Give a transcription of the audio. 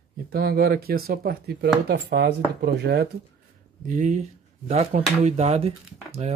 Então agora aqui é só partir para outra fase do projeto e dar continuidade, né,